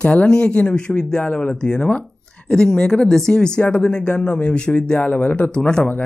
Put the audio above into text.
කැලණිය කියන විශ්වවිද්‍යාලවල තියෙනවා. ඉතින් මේකට 228 දෙනෙක් ගන්නවා මේ විශ්වවිද්‍යාලවලට තුනටම.